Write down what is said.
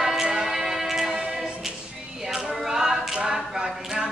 Rock, rock, rocking round the Christmas tree. Yeah, we're rock, rock, rocking round.